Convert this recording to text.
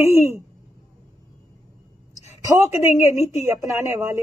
नहीं, ठोक देंगे नीति अपनाने वाले।